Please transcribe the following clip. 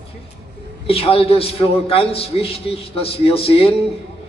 Ich halte es für ganz wichtig, dass wir sehen,